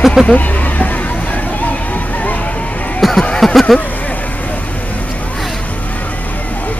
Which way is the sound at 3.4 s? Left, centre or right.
Centre.